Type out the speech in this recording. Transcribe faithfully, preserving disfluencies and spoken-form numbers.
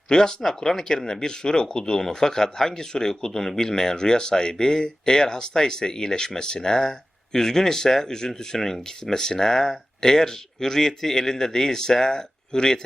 Rüyasında Kur'an-ı Kerim'den bir sure okuduğunu fakat hangi sure okuduğunu bilmeyen rüya sahibi eğer hasta ise iyileşmesine, üzgün ise üzüntüsünün gitmesine, eğer hürriyeti elinde değilse hürriyetine